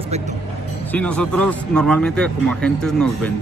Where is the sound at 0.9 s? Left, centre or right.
Centre.